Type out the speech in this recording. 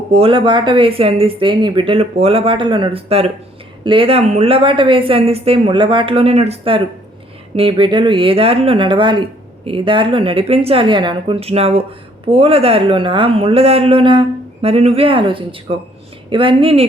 పూల బాట వేసి అందిస్తే నీ బిడ్డలు పూల బాటలో నడుస్తారు. లేదా ముళ్ళ బాట వేసి అందిస్తే ముళ్ళ బాటలోనే నడుస్తారు. నీ బిడ్డలు ఏ దారిలో నడవాలి, ఏ దారిలో నడిపించాలి అని అనుకుంటున్నావో, పూల దారిలోనా ముళ్ళ దారిలోనా? మరి నువ్వే ఆలోచించుకో. ఇవన్నీ నీ.